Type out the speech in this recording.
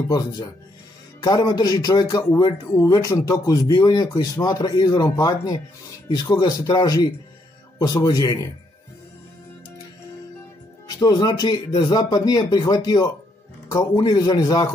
Posljedica. Karma drži čoveka u večnom toku zbivanja koji smatra izvorom patnje iz koga se traži oslobođenje. Što znači da Zapad nije prihvatio kao univerzalni zakon.